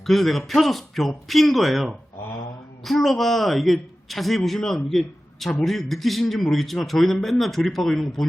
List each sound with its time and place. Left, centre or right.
0.0 s a man's voice: centre